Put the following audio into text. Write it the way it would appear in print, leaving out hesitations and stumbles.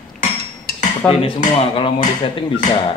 Seperti ini semua, kalau mau disetting bisa.